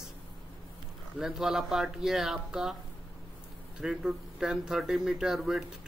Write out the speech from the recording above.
Length वाला part ये है आपका 3 into 10 30 metre, width.